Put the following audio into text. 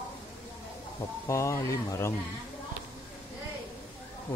பப்பாளி மரம்.